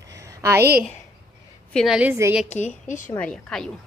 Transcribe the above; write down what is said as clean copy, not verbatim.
Aí, finalizei aqui. Ixi, Maria, caiu.